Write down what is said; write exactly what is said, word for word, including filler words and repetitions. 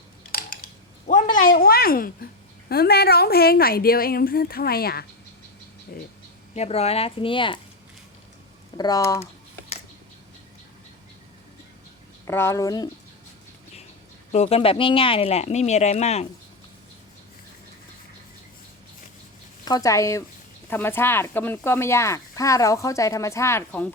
อ้วนเป็นไรอ้วน เออแม่ร้องเพลงหน่อยเดียวเองทำไมอ่ะ เออเรียบร้อยแล้วทีนี้ รอ รอลุ้น ปลูกกันแบบง่ายๆนี่แหละ ไม่มีอะไรมาก เข้าใจธรรมชาติก็มันก็ไม่ยาก ถ้าเราเข้าใจธรรมชาติของ